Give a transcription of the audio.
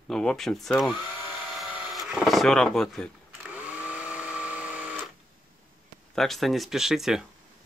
Но в общем, в целом все работает. Так что не спешите.